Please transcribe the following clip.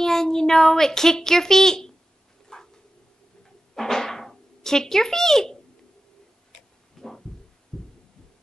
And you know it, kick your feet. Kick your feet.